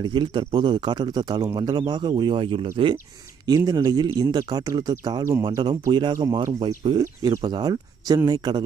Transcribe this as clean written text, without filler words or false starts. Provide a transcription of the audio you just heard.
நிலையில் தற்போது அது காற்றழுத்த தாழ்வு மண்டலமாக உருவாகியுள்ளது. இந்த நிலையில் இந்த காற்றழுத்த தாழ்வு மண்டலம் புயலாக மாறும் வாய்ப்பு இருப்பதால் சென்னை, கடலூர்.